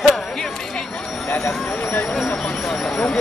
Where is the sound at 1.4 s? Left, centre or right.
Left.